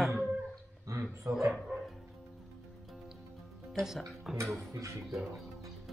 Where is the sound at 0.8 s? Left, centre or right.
Right.